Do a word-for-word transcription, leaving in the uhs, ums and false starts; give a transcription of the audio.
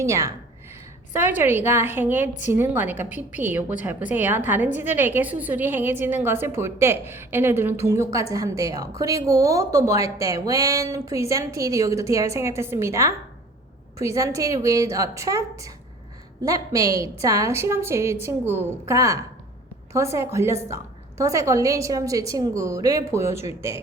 냐 surgery가 행해지는 거니까 PP 요거 잘 보세요. 다른 쥐들에게 수술이 행해지는 것을 볼 때 얘네들은 동요까지 한대요. 그리고 또 뭐 할 때 when presented, 여기도 there 생략됐습니다. Presented with a trapped labmate. 자, 실험실 친구가 덫에 걸렸어. 덫에 걸린 실험실 친구를 보여줄 때.